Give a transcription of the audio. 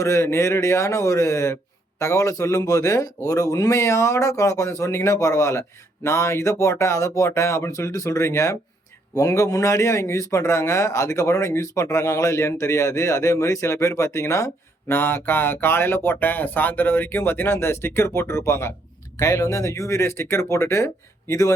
ஒரு நேரடியான ஒரு தகவலை சொல்லும்போது, ஒரு உண்மையோட கொஞ்சம் சொன்னீங்கன்னா பரவாயில்ல. நான் இதை போட்டேன், அதை போட்டேன் அப்படின்னு சொல்லிட்டு சொல்கிறீங்க. உங்கள் முன்னாடியே அவங்க யூஸ் பண்ணுறாங்க, அதுக்கப்புறம் அவங்க யூஸ் பண்ணுறாங்களா இல்லையான்னு தெரியாது. அதே மாதிரி சில பேர் பார்த்தீங்கன்னா, நான் காலையில் போட்டேன், சாயந்தரம் வரைக்கும் பார்த்தீங்கன்னா அந்த ஸ்டிக்கர் போட்டிருப்பாங்க. கையில் வந்து அந்த யூவி ரே ஸ்டிக்கர் போட்டுட்டு இது.